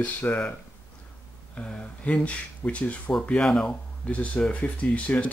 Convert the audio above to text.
This hinge, which is for piano. This is 50 cm.